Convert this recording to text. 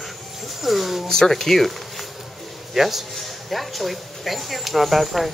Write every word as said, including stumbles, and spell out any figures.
Ooh. Sort of cute. Yes? Yeah, actually. Thank you. Not a bad price.